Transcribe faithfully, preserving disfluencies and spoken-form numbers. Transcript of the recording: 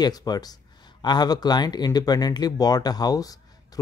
Experts. I have a client independently bought a house.